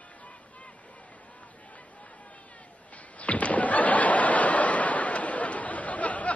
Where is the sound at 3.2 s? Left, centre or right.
Left.